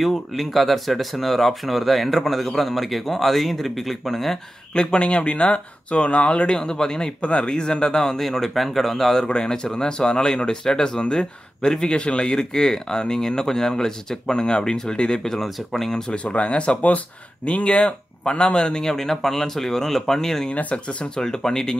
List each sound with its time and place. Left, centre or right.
0.0 s speech: centre
4.7 s speech: left
7.2 s speech: left
7.5 s speech: left
8.2 s speech: centre
9.2 s speech: left
12.0 s speech: left
12.4 s speech: left
14.3 s speech: left
15.4 s speech: centre
16.3 s speech: left
18.9 s speech: centre
20.7 s speech: left